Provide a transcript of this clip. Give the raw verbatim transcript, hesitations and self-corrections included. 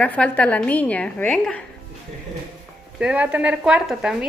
Ahora falta la niña, venga. Usted va a tener cuarto también.